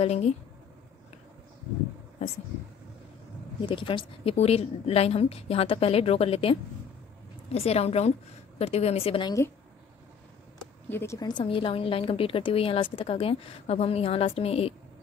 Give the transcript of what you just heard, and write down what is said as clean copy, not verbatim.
लेंगे ऐसे। ये देखिए फ्रेंड्स, ये पूरी लाइन हम यहाँ तक पहले ड्रॉ कर लेते हैं, ऐसे राउंड राउंड करते हुए हम इसे बनाएंगे। ये देखिए फ्रेंड्स, हम ये लाइन कंप्लीट करते हुए यहाँ लास्ट तक आ गए हैं। अब हम यहाँ लास्ट में एक